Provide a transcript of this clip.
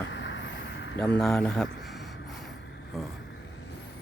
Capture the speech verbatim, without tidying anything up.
ดำนานะครับ